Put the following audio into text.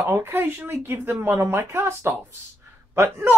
I'll occasionally give them one of my cast-offs, but